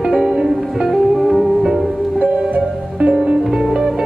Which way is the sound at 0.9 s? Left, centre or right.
Centre.